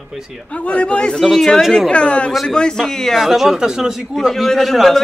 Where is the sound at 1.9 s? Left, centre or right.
Centre.